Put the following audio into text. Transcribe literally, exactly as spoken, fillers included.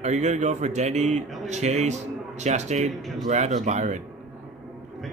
Are you gonna go for Denny, Chase, Chastain, Brad, or Byron?